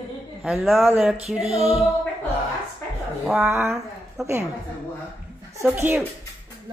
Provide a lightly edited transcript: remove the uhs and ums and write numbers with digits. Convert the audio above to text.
Hello, little cutie. Wow, look at him. So cute.